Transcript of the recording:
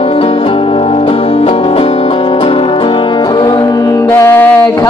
Under.